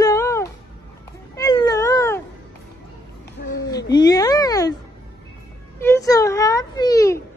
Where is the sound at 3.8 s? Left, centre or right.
Centre.